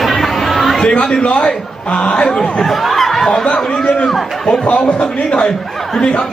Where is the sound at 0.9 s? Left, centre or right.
Left.